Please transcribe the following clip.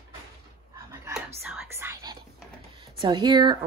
Oh my God, I'm so excited. So here